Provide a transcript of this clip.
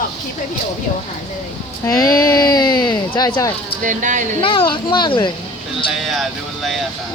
คลิปให้พี่โอพี่โอหายเลย เฮ้ใช่ใช่ เดินได้เลย น่ารักมากเลย เป็นไรอ่ะโดนอะไรอ่ะขา